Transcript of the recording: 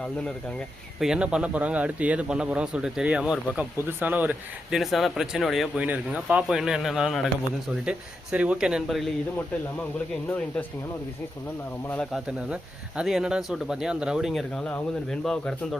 அழுதுன்னு இருக்காங்க. இப்போ என்ன பண்ண போகிறாங்க, அடுத்து ஏது பண்ண போகிறாங்கன்னு சொல்லிட்டு தெரியாமல் ஒரு பக்கம் புதுசான ஒரு தினசான பிரச்சனையோடய போயின்னு இருக்குங்க. பாப்போம் இன்னும் என்னென்ன நடக்க போகுதுன்னு சொல்லிட்டு. சரி ஓகே நண்பர்களே, இது மட்டும் இல்லாமல் உங்களுக்கு இன்னொரு இன்ட்ரெஸ்டிங்கான ஒரு விஷயம் சொன்னால் நான் ரொம்ப நாளாக காத்துன்னு இருந்தேன். அது என்னடான்னு சொல்லிட்டு பார்த்தீங்கன்னா, அந்த ரவுடிங்க இருக்காங்க, அவங்க வந்து வெண்பாவை கடத்தம்.